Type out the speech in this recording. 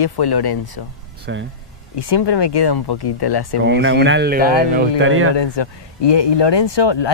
Fue Lorenzo. Sí. Y siempre me queda un poquito la semillita. Un algo me gustaría. Lorenzo. Y Lorenzo.